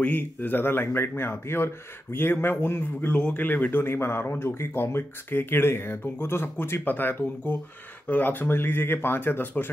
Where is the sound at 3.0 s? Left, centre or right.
Left.